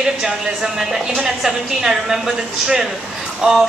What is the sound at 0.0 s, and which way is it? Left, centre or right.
A woman's voice, centre.